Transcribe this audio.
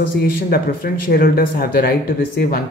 Association, the preference shareholders have the right to receive 1.